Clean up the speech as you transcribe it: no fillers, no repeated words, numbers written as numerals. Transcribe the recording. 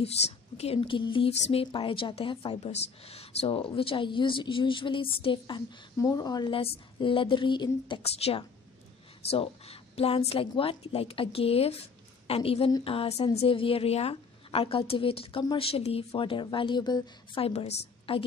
Leaves, okay, उनकी leaves में पाए जाते हैं fibers, so which are usually stiff and more or less leathery in texture. So plants like what? Like agave and even Sansevieria are cultivated commercially for their valuable fibers.